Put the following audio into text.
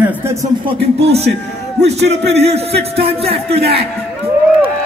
That's some fucking bullshit. We should have been here 6 times after that.